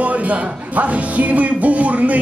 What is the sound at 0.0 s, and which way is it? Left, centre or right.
Speech, right.